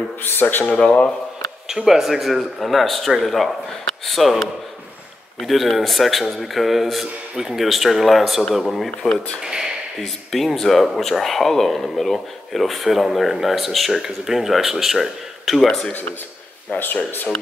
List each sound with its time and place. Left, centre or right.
0.2 s speech: left
0.7 s speech: centre
1.7 s speech: centre
5.5 s speech: centre
9.9 s speech: centre
15.9 s speech: left